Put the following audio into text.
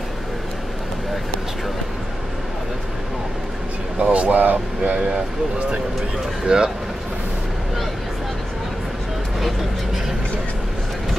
On the back of this truck. Oh, that's pretty cool. Oh, wow. Yeah, yeah. Let's take a peek. Yeah. Well, you saw the those cables they made.